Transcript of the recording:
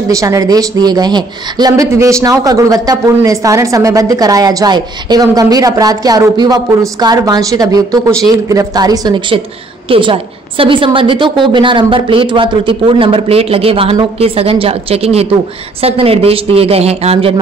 दिशा निर्देश दिए गए हैं। लंबित विवेचनाओं का गुणवत्तापूर्ण निस्तारण समयबद्ध कराया जाए एवं गंभीर अपराध के आरोपियों व पुरस्कार वांछित अभियुक्तों को शीघ्र गिरफ्तारी सुनिश्चित की जाए। सभी संबंधितों को बिना नंबर प्लेट व त्रुटिपूर्ण नंबर प्लेट लगे वाहनों के सघन चेकिंग हेतु सख्त निर्देश दिए गए हैं। आम जन।